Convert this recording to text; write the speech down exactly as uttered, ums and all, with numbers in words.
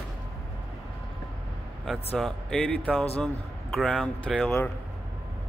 That's a eighty thousand grand trailer.